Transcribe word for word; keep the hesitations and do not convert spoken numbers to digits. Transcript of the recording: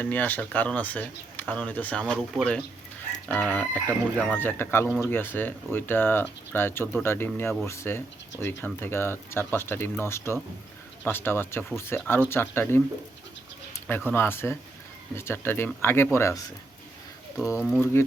নিয়ে আসার কারণ আছে। কারণ হইতেছে আমার উপরে একটা মুরগি, আমার যে একটা কালো মুরগি আছে, ওইটা প্রায় চোদ্দোটা ডিম নিয়ে বসছে। ওইখান থেকে চার পাঁচটা ডিম নষ্ট, পাঁচটা বাচ্চা ফুটছে, আরও চারটা ডিম এখনও আছে, যে চারটা ডিম আগে পরে আছে। তো মুরগির।